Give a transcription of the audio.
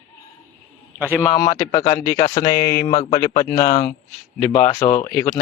Kasi mga kamatik, pagka hindi ka sanay magpalipad ng, 'di ba? So ikot na.